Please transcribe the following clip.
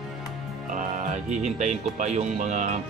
Hihintayin ko pa yung mga